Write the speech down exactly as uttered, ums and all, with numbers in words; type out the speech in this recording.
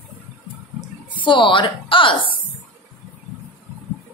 For us.